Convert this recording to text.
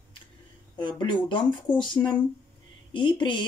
Блюдом вкусным и при